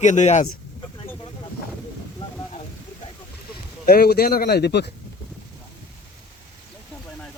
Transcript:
केलंय आज. ए, उद्या येणार का नाही दीपक?